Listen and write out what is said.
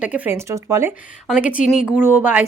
এটাকে French toast বলে। অনেকে চিনি গুঁড়ো বা।